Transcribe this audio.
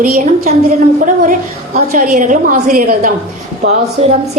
சூரியனும் சந்திரனும் கூட ஒரு ஆச்சாரியர்களும் ஆசிரியர்கள் தான். பாசுரம்.